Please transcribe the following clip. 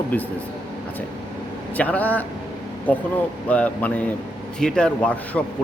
Business. আচ্ছা, যারা কখনো মানে থিয়েটার ওয়ার্কশপ।